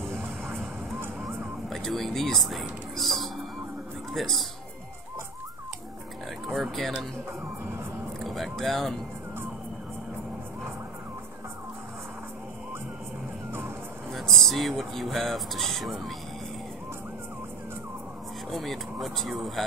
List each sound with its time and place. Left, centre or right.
0.0 s music: right
1.2 s music: centre
4.1 s a man's voice: centre
6.5 s speech: centre
8.2 s speech: centre
14.1 s speech: centre
18.5 s speech: centre